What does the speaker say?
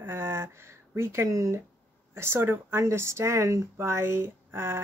We can sort of understand by